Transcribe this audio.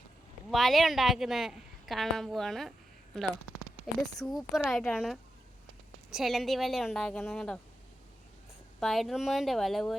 വല ഉണ്ടാക്കുന്ന കാണാൻ പോവാണ്. കണ്ടോ, ഇത് സൂപ്പറായിട്ടാണ് ചെലന്തി വല ഉണ്ടാക്കുന്നത് കേട്ടോ. സ്പൈഡർമാന്റെ വല പോലെ.